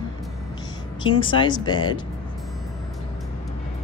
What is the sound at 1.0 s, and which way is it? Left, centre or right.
Speech, centre.